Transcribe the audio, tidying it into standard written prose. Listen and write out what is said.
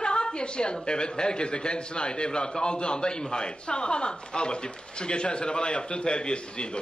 Rahat yaşayalım. Evet, herkes de kendisine ait evrakı aldığı anda imha etsin. Tamam. Al bakayım, şu geçen sene bana yaptığın terbiyesizliğin.